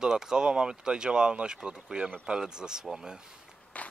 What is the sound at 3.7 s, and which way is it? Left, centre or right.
Crackle, left.